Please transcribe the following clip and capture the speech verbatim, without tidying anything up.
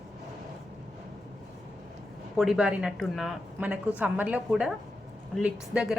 పొడిబారినట్టున్నా మనకు సమ్మర్లో కూడా లిప్స్ దగ్గర.